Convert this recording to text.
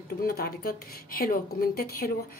اكتبوا لنا تعليقات حلوة وكومنتات حلوة.